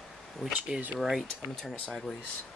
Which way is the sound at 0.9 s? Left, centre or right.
Centre.